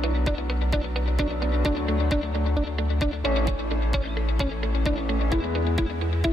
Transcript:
(no speech)